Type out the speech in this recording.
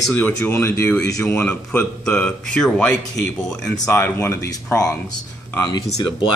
Basically what you want to do is you want to put the pure white cable inside one of these prongs. You can see the black.